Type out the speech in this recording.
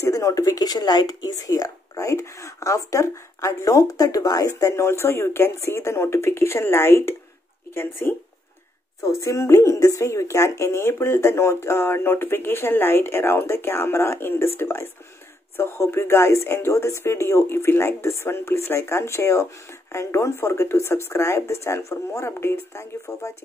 See, the notification light is here, right? After unlock the device, then also you can see the notification light. You can see. So simply in this way you can enable the notification light around the camera in this device. So hope you guys enjoy this video. If you like this one, please like and share, and don't forget to subscribe this channel for more updates. Thank you for watching.